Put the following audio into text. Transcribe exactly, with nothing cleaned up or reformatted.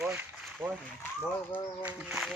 বয় বয় বয় বয়।